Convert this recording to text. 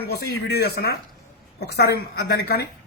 కోసం ఈ వీడియో చేస్తున్నా. ఒకసారి దానికి కానీ.